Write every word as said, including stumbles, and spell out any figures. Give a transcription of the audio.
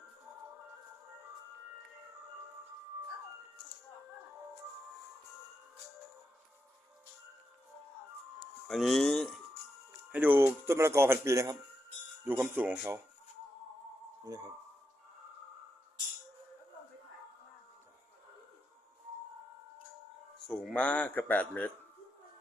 อันนี้ ให้ดูต้นมะละกอพันปีนะครับ ดูความสูงของเขา นี่ครับ สูงมากเกือบแปดเมตร